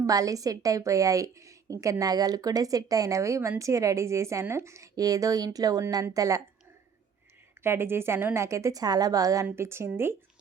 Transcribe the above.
భలే సెట్ అయిపోయాయి. ఇంకా నగలు కూడా సెట్ అయినవి. మంచిగా రెడీ చేశాను. ఏదో ఇంట్లో ఉన్నంతలా రెడీ చేశాను. నాకైతే చాలా బాగా అనిపించింది.